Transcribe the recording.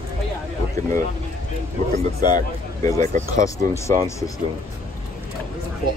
Look in the back. There's like a custom sound system.